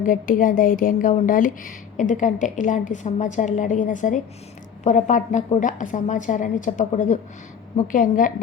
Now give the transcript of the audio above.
గట్టిగా ధైర్యంగా ఉండాలి. ఎందుకంటే ఇలాంటి సమాచారాలు అడిగినా సరే పొరపాటున కూడా ఆ సమాచారాన్ని చెప్పకూడదు. ముఖ్యంగా.